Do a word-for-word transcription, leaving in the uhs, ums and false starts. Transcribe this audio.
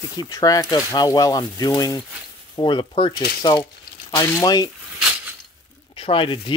To keep track of how well I'm doing for the purchase. So I might try to deal.